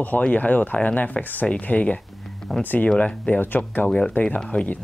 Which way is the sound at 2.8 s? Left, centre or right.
Left.